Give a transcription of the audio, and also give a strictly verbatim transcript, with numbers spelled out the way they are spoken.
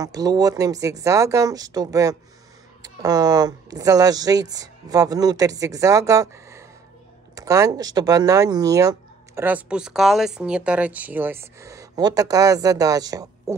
Плотным зигзагом, чтобы э, заложить вовнутрь зигзага ткань, чтобы она не распускалась, не торочилась. Вот такая задача.